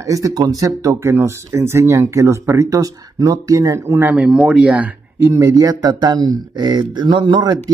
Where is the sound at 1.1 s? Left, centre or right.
Right.